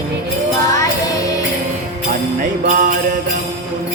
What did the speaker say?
அன்னை பாரதம்.